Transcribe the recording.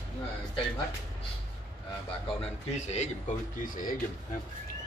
Cho em hết. Bà con nên chia sẻ giùm tôi, chia sẻ giùm ha.